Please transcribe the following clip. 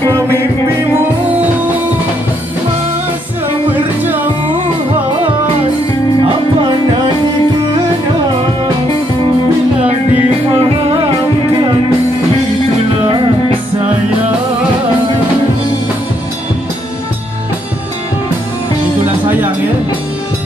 Mimpimu masa berjauhan, apa nak dikenang bila difahamkan, itulah sayang. Itulah sayang ya.